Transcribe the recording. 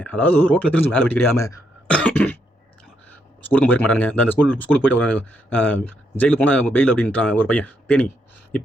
அதாவது ரோட்டில் தெரிஞ்சு வேலை வெட்டி கிடையாம ஸ்கூலுக்கும் போயிருக்க மாட்டானுங்க. இந்த ஸ்கூலுக்கு போயிட்டு ஒரு ஜெயிலுக்கு போனால் பெயில் அப்படின்றான் ஒரு பையன் தேனி.